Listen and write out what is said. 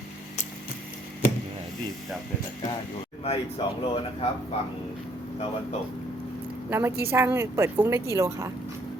แหมดีดจับเป็นตะกร้าอยู่ขึ้นมาอีก 2 โลนะครับ ฝั่งตะวันตก แล้วเมื่อกี้ช่างเปิดกุ้งได้กี่โลคะ?